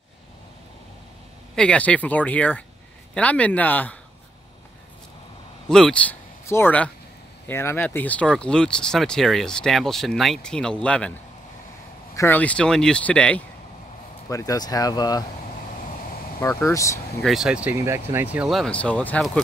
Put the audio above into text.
Hey guys, Dave from Florida here, and I'm in Lutz, Florida, and I'm at the historic Lutz Cemetery, established in 1911. Currently still in use today, but it does have markers and grave sites dating back to 1911. So let's have a quick